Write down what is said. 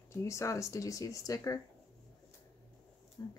Do you saw this? Did you see the sticker?